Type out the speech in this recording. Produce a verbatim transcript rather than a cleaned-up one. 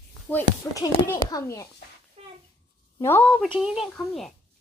Wait, pretend you didn't come yet. No, pretend you didn't come yet.